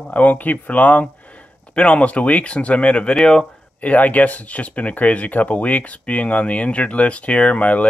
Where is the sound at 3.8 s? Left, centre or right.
Left.